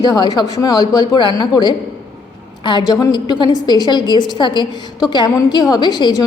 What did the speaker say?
হয় সবসময় অল্প অল্প রান্না করে, আর যখন একটুখানি স্পেশাল গেস্ট থাকে তো কেমন কি হবে সেই জন্য।